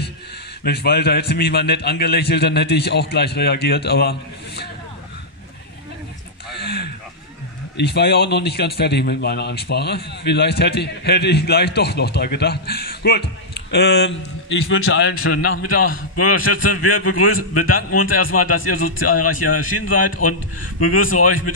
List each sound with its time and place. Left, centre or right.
0.7 s a man's voice: left
6.6 s a sound: left
7.7 s a man's voice: left
16.2 s a man's voice: left